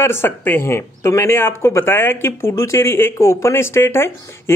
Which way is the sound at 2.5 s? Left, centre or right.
Left.